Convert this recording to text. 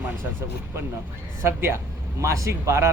माणसाचं उत्पन्न सध्या मासिक 12.